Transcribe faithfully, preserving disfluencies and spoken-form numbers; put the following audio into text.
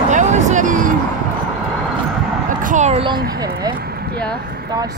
There was um a car along here. Yeah. That I